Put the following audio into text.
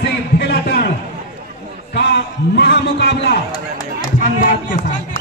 भेलाटांड़ का महामुकाबला धनबाद के साथ।